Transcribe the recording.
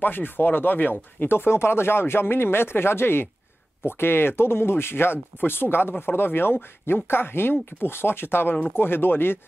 Parte de fora do avião. Então foi uma parada já milimétrica já de aí. Porque todo mundo já foi sugado para fora do avião e um carrinho que por sorte estava no corredor ali.